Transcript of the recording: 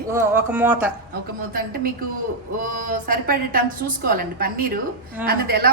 ఒక మూత. ఒక మూత అంటే మీకు సరిపడేటంత చూసుకోవాలండి. పన్నీరు అనేది ఎలా.